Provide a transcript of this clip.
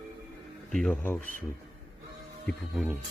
리어 하우스 이 부분이.